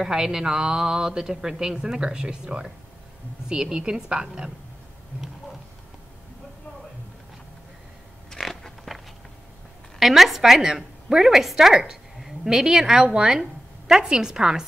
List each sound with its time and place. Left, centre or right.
0.0 s a woman's voice: centre
8.3 s a sound: centre
9.9 s a woman's voice: centre